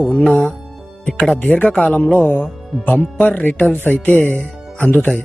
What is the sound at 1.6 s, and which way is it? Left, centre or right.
Speech, left.